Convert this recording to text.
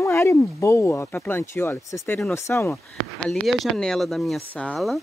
Uma área boa para plantio, olha, pra vocês terem noção, ó, ali é a janela da minha sala.